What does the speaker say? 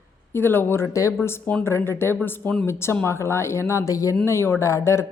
இதில் 1 table spoon 2 table spoon மிச்சமாகலாம். ஏன்னா அந்த எண்ணெயோட அடர்.